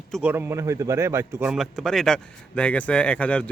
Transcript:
একটু গরম মনে হইতে পারে বা একটু গরম লাগতে পারে। এটা দেখা গেছে 1000।